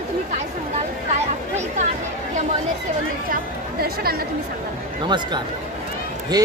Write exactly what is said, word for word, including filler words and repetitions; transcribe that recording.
तुम्ही काय सांगाल, काय आख्यायिका आहे या मळनेर सेवन न्यूजच्या दर्शकांना तुम्ही सांगाल? नमस्कार. हे.